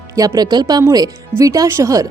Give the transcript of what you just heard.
या प्रकल्पामुळे विटा शहर.